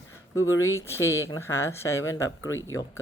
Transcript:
บลูเบอรี่เค้กนะคะ ใช้เป็นแบบกรีกโยเกิร์ต